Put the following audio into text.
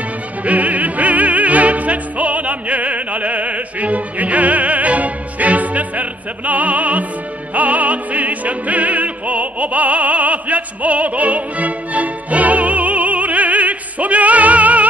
By wydrzeć, co nam nie należy, nie, nie, czyste serce w nas, tacy się tylko obawiać mogą, których sumienie.